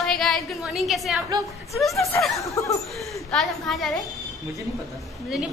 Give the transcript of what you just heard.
Hey guys, good morning, कैसे हैं आप लोग? सुनो सुनो सुनो, तो आज हम कहाँ जा रहे हैं? मुझे नहीं पता। मुझे नहीं।